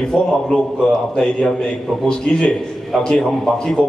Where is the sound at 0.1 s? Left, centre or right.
Centre.